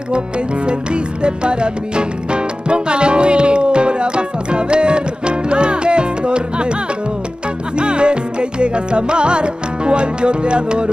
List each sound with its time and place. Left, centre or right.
1.2 s music: right
7.7 s music: right